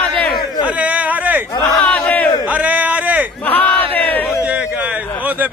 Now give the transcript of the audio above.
Hare Hare Mahadev. Hare Hare Mahadev. Okay guys, all the